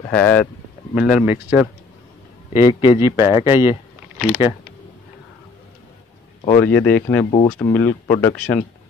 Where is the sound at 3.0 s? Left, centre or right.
Centre.